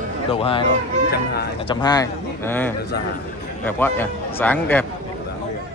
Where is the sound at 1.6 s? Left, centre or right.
Centre.